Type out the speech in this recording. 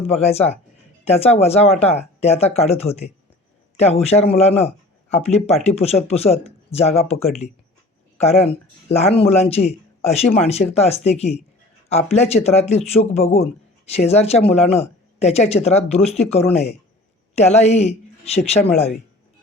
बघायचा त्याचा वजावाटा ते आता काढत होते. त्या हुशार मुलानं आपली पाटी पुसत पुसत जागा पकडली. कारण लहान मुलांची अशी मानसिकता असते की आपल्या चित्रातली चूक बघून शेजारच्या मुलानं त्याच्या चित्रात दुरुस्ती करू नये, त्यालाही शिक्षा मिळावी.